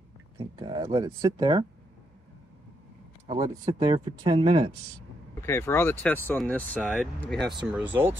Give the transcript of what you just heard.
I think I let it sit there. I let it sit there for 10 minutes. Okay, for all the tests on this side, we have some results.